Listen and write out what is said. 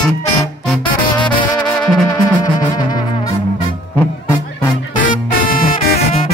(no speech)